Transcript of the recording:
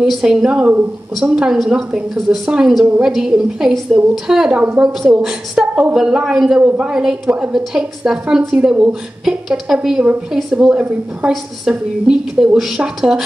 You say no, or sometimes nothing, because the signs are already in place. They will tear down ropes, they will step over lines, they will violate whatever takes their fancy, they will pick at every irreplaceable, every priceless, every unique, they will shatter.